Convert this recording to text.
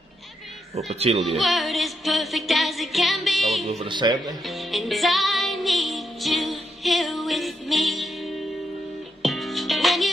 Oh, kecil dia. Word is perfect as it can be. 80%. And I need you here with me. When you